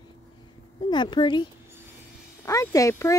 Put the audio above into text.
Isn't that pretty? Aren't they pretty?